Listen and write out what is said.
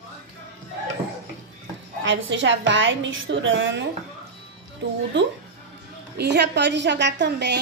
Aí você já vai misturando tudo. E já pode jogar também.